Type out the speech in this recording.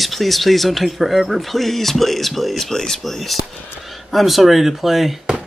Please, please don't take forever. Please, please, please, please, please. I'm so ready to play.